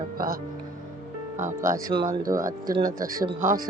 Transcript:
ఆకాశమందు అత్యున్నత.